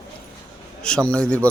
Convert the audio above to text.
সামনে নির্বাচন।